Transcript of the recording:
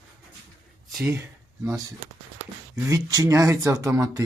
Ці у нас відчиняються автоматично.